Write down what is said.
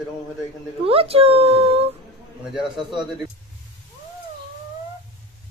পুচু। মানে যারা স্বাস্থ্য।